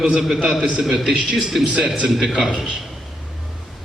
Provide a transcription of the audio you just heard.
Запитати себе, ти з чистим серцем ти кажеш?